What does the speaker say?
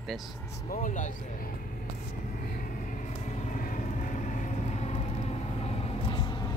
This. Small, I said.